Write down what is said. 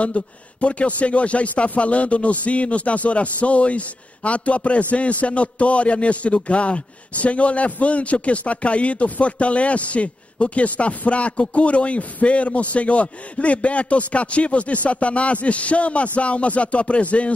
Porque o Senhor já está falando nos hinos, nas orações, a tua presença é notória neste lugar. Senhor, levante o que está caído, fortalece o que está fraco, cura o enfermo, Senhor, liberta os cativos de Satanás e chama as almas à tua presença.